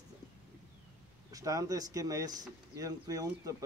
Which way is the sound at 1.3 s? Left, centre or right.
Centre.